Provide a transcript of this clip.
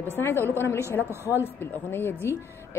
بس أنا عايزه أقول لكم أنا ماليش علاقة خالص بالاغنيه دي.